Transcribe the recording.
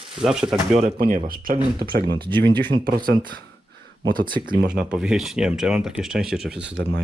Zawsze tak biorę, ponieważ przegląd to przegląd. 90% motocykli, można powiedzieć, nie wiem, czy ja mam takie szczęście, czy wszyscy tak mają.